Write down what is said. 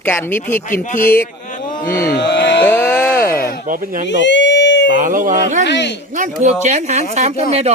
การมีพริกกินพริก เออ บอกเป็นหยังดอก ป๋าแล้วว่า งานผูกแขนหารสามกับแม่ด